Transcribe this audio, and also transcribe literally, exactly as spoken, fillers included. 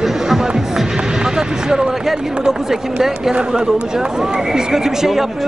Ama biz Atatürkçüler olarak her yirmi dokuz Ekim'de gene burada olacağız. Biz kötü bir şey yapmıyoruz.